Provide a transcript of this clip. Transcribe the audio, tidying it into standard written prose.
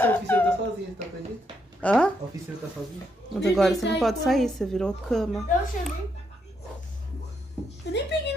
A oficina tá sozinha, você tá acredita? Hã? A oficina tá sozinha. Mas agora você não pode sair, você virou cama. Eu cheguei. Eu nem peguei.